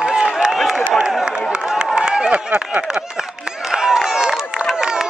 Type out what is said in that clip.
Weź chłopaki.